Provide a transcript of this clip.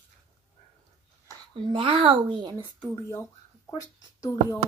Now we in the studio. Of course, the studio.